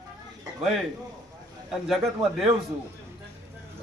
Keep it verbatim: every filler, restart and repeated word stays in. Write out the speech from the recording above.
ભાઈ, અને જગતમાં દેવ છું.